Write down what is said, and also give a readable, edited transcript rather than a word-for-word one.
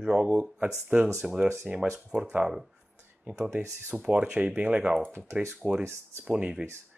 Jogo à distância, vamos dizer assim, é mais confortável. Então tem esse suporte aí bem legal, com três cores disponíveis.